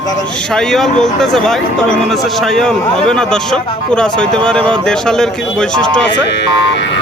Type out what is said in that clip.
সাইয়াল বলতেছে ভাই, তবে মনে হচ্ছে সাইয়াল হবে না দর্শক, কুরাস হইতে পারে বা দেশালের কি বৈশিষ্ট্য আছে।